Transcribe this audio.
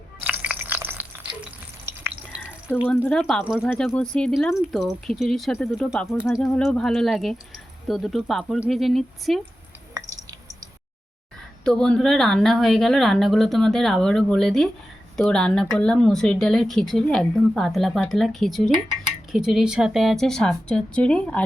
তো বন্ধুরা, পাঁপড় ভাজা বসিয়ে দিলাম। তো খিচুড়ির সাথে দুটো পাঁপড় ভাজা হলেও ভালো লাগে, তো দুটো পাঁপড় ভেজে নিচ্ছি। তো বন্ধুরা, রান্না হয়ে গেল। রান্নাগুলো তোমাদের আবারও বলে দিই। তো রান্না করলাম মুসুরির ডালের খিচুড়ি, একদম পাতলা পাতলা খিচুড়ি। খিচুড়ির সাথে আছে শাক চচ্চড়ি আর।